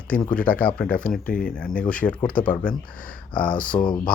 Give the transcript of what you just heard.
3 কোটি টাকা আপনি ডেফিনেটলি নেগোশিয়েট করতে পারবেন। সো।